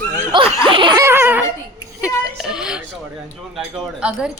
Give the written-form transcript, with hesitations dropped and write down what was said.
गायकवाड, यांची पण गायकवाड आहे. अगर.